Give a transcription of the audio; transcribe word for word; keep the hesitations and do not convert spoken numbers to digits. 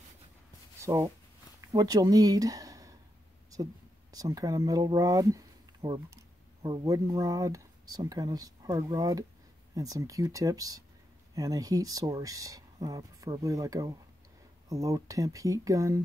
So what you'll need is a, some kind of metal rod or, or wooden rod, some kind of hard rod, and some Q-tips and a heat source, uh, preferably like a, a low temp heat gun.